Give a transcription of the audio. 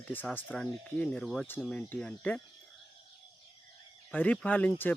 శాస్త్రానికి నిర్వచనం ఏంటి అంటే, పరిపాలించే